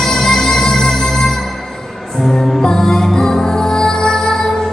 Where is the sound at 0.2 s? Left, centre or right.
Centre.